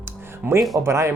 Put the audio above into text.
Ми обираємо.